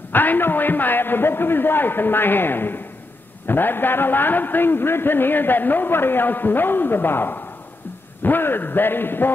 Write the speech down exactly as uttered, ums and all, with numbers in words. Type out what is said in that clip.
I know him. I have the book of his life in my hand. And I've got a lot of things written here that nobody else knows about. Words that he spoke.